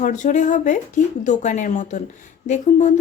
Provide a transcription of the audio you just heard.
ঝরঝরে হবে ঠিক দোকানের মতন। দেখুন বন্ধু।